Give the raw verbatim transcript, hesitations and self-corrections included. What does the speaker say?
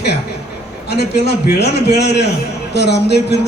અને પેલા ભેળા ને ભેળા રહ્યા તો રામદેવ પીરને.